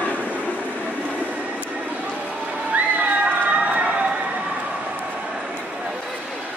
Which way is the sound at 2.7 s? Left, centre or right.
Right.